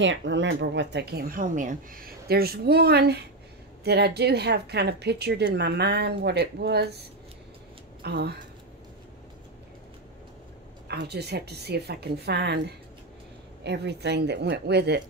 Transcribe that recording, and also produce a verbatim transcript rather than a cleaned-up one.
Can't remember what they came home in. There's one that I do have kind of pictured in my mind what it was. Uh, I'll just have to see if I can find everything that went with it.